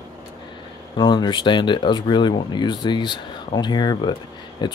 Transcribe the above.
I don't understand it. I was really wanting to use these on here, but it's